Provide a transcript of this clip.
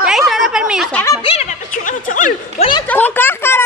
Ya hizo el permiso. Con cáscara.